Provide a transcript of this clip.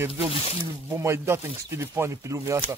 Dumnezeu, de ce v-au mai dat încă telefoane pe lumea asta?